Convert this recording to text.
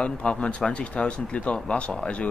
Braucht man 20.000 Liter Wasser. Also